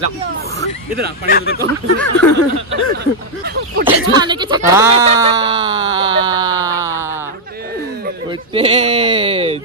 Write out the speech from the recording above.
इधर आ, पानी दे तेरे को। फुटेज खाने के चक्कर में। हाँ, फुटेज।